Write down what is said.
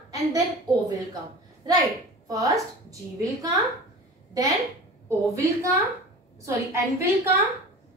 and then O will come, right? First G will come, then O will come, sorry, N will come.